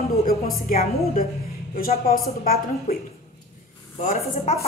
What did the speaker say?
Quando eu conseguir a muda, eu já posso adubar tranquilo. Bora fazer papai.